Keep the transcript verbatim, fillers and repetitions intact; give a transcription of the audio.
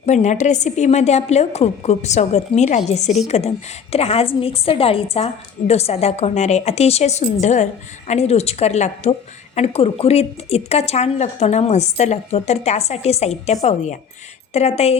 भन्नाट रेसिपीमध्ये आपलं खूप खूप स्वागत. मी राजश्री कदम. तर आज मिक्स डाळीचा डोसा दाखवणार आहे. अतिशय सुंदर आणि रुचकर लागतो आणि कुरकुरीत इतका छान लागतो ना, मस्त लागतो. तर त्यासाठी साहित्य पाहूया. तर आता एक.